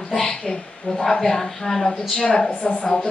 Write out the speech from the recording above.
تحكي وتعبر عن حالها وتتشارك قصصها.